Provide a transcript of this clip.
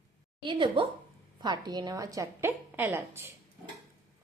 দিয়ে দেবো ফাটিয়ে নেওয়া 4টে এলাচ।